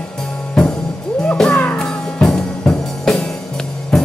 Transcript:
(no speech)